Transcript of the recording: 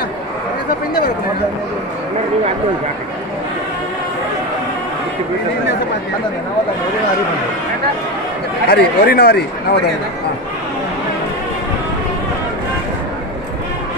ಹರಿ ಒರಿನ ಹರಿ ನಾವು. ಹಾಂ.